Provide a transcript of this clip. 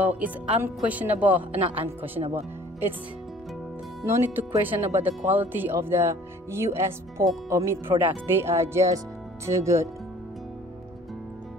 It's unquestionable, not unquestionable. It's no need to question about the quality of the US pork or meat products. They are just too good.